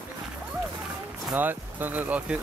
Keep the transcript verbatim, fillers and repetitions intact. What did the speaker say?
No, don't look like it.